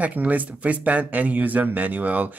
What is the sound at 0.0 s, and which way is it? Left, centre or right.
Speech, right.